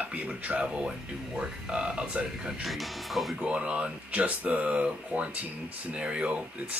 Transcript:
Be able to travel and do work outside of the country with COVID going on, just the quarantine scenario, it's